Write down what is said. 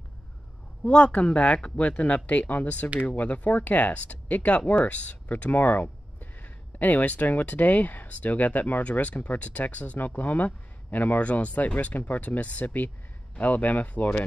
Welcome back with an update on the severe weather forecast. It got worse for tomorrow. Anyway, starting with today, still got that marginal risk in parts of Texas and Oklahoma, and a marginal and slight risk in parts of Mississippi, Alabama, Florida,